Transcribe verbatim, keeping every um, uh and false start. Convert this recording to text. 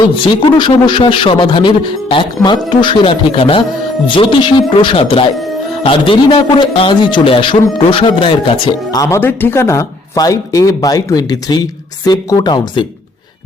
যে কোনো সমস্যার সমাধানের একমাত্র সেরা ঠিকানা জ্যোতিষী প্রসাদ রায়। আর দেরি না করে আজই চলে আসুন প্রসাদ রায়ের কাছে। আমাদের ঠিকানা five A by twenty three, Sepco Township.